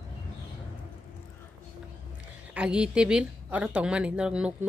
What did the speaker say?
Agi table oro tongmani norok nuk.